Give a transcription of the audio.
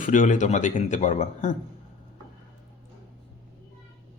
Free হলেই তোমরা দেখে নিতে পারবা। হ্যাঁ।